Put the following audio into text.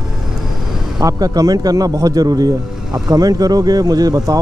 आपका कमेंट करना बहुत ज़रूरी है। आप कमेंट करोगे, मुझे बताओ।